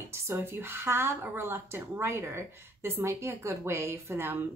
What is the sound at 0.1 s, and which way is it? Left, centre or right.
A woman's voice, right.